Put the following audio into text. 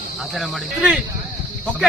ಆಚರಣೆ ಮಾಡಿ. 3. Okay.